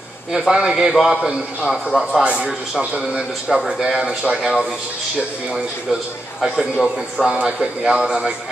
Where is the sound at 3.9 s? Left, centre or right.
Right.